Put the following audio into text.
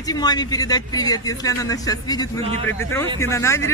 Хотим маме передать привет, если она нас сейчас видит, мы в Днепропетровске на набережной.